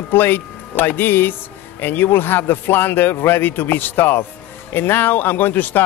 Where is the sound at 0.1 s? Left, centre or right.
Left.